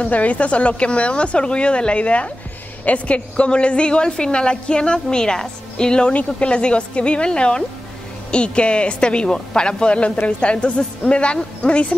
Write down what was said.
Entrevistas, o lo que me da más orgullo de la idea, es que, como les digo al final, ¿a quién admiras? Y lo único que les digo es que vive en León y que esté vivo para poderlo entrevistar. Entonces me dicen.